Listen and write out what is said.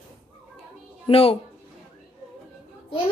No.